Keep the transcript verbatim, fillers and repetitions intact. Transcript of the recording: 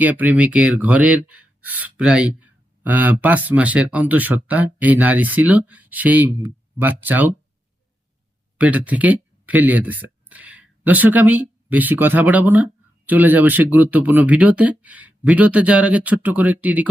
প্রেমিকের ঘরের প্রায় পাঁচ মাসের অন্তঃসত্ত্বা এই নারী ছিল, সেই বাচ্চাও পেটের থেকে ফেলিয়ে দিয়েছে। দর্শক, আমি বেশি কথা বাড়াবো না, চলে যাব সে গুরুত্বপূর্ণ ভিডিওতে। ভিডিওতে যাওয়ার আগে ছোট্ট করে একটি।